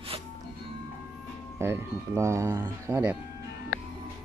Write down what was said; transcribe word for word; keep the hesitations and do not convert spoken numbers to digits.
Đấy, một loa khá đẹp.